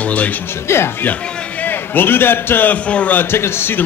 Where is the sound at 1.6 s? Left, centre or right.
Left.